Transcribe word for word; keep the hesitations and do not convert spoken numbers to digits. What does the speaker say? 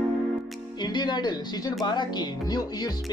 Indian idol season बारह के new year.